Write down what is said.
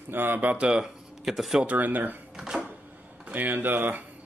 About to get the filter in there. And